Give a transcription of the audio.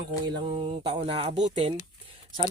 Kung ilang taon na abutin. Sabi